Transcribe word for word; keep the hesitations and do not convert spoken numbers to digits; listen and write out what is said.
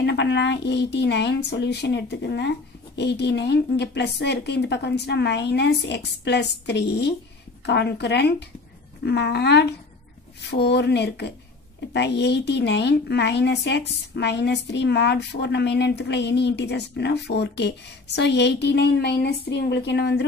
என்ன பண்ணலாம்? Eighty nine solution எடுத்துக்கோங்க. எயிட்டி நைன் இங்கே ப்ளஸ் இருக்குது, இந்த பக்கம் வந்துச்சுன்னா minus x plus three congruent mod ஃபோர்னு இருக்குது. இப்போ eighty nine minus x minus three mod four நம்ம என்ன எடுத்துக்கலாம்? எனி இன்டிஜர்ஸ் பண்ணால் four k. So eighty nine minus three உங்களுக்கு என்ன வந்துடும்?